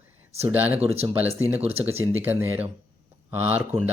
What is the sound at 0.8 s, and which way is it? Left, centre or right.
Speech, right.